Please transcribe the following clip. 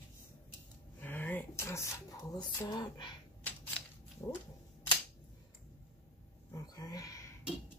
All right, let's pull this up. Ooh. Okay.